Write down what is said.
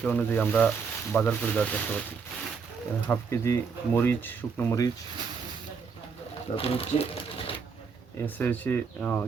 অনুযায়ী আমরা বাজার করে দেওয়ার চেষ্টা করছি। হাফ কেজি মরিচ, শুকনো মরিচ, তারপর হচ্ছে এসে হচ্ছে।